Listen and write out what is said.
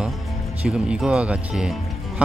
지금 이거와 같이.